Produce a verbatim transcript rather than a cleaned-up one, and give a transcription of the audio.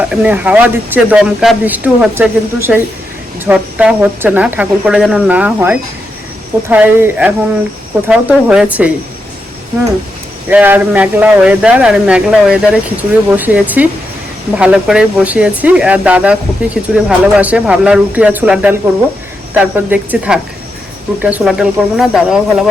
এমনি হাওয়া দিচ্ছে, দমকা বৃষ্টিও হচ্ছে, কিন্তু সেই ঝড়টা হচ্ছে না। ঠাকুর করে যেন না হয়। কোথায় এখন কোথাও তো হয়েছেই। হুম, আর মেঘলা ওয়েদার, আর মেঘলা ওয়েদারে খিচুড়ি বসিয়েছি, ভালো করেই বসিয়েছি। আর দাদা খুবই খিচুড়ি ভালোবাসে। ভাবলাম রুটি আর ছোলার ডাল করব, তারপর দেখছি থাক, রুটি আর ছোলার ডাল করবো না, দাদাও ভালোবাসে।